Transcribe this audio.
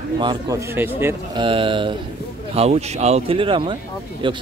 Морковь 6 lira. Havuç 6 lira mı? Yoksa